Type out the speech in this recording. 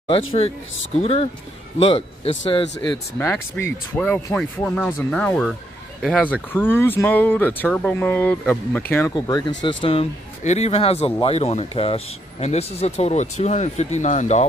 Electric scooter? Look, it says it's max speed 12.4 miles an hour. It has a cruise mode, a turbo mode, a mechanical braking system. It even has a light on it, Cash. And this is a total of $259.